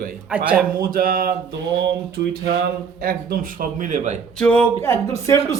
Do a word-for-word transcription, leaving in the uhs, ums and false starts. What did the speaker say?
ভাই। আচ্ছা। পায়ে মোজা, দম, চুইঠাল একদম সব মিলে ভাই। চোখ একদম সেম টু।